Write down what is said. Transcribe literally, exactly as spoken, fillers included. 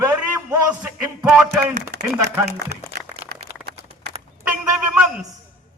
Very most important in the country. The women's.